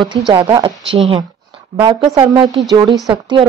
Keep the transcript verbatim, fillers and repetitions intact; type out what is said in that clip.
ही ज़्यादा अच्छी हैं। भास्कर शर्मा की जोड़ी शक्ति और।